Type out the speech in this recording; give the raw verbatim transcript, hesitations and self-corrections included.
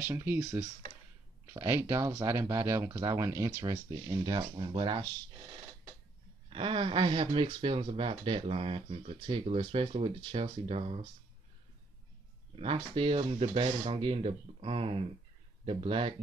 Pieces. For eight dollars, I didn't buy that one because I wasn't interested in that one. But I, sh I, I have mixed feelings about that line in particular, especially with the Chelsea dolls. And I'm still debating on getting the um the black.